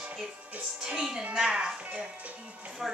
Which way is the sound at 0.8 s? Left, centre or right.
Centre.